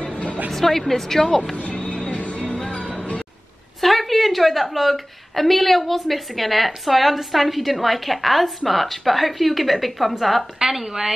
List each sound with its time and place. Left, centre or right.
0.5 s speech: centre
1.2 s speech: left
2.0 s music: left
3.8 s a woman's voice: centre
10.6 s a woman's voice: centre